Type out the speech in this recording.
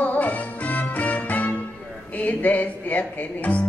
I desde akel